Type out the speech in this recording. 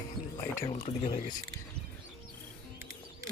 লাইটের উল্টো দিকে হয়ে গেছে।